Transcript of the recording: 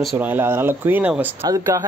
சொல்லுவாங்க இல்லை, அதனால குயினை ஃபஸ்ட் அதுக்காக.